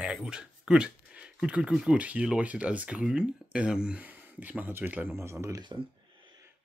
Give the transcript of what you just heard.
Ja, gut. Gut. Gut, gut, gut, gut. Hier leuchtet alles grün. Ich mache natürlich gleich nochmal das andere Licht an.